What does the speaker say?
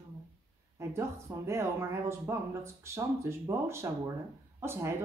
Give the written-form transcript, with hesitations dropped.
Hij dacht van wel, maar hij was bang dat Xanthus boos zou worden als hij